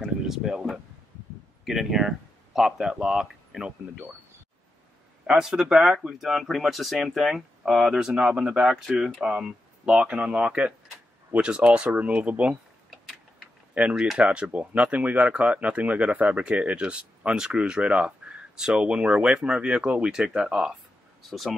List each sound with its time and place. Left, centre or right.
0.0 s a sound: centre
1.6 s speech: centre
5.2 s speech: centre
13.9 s speech: centre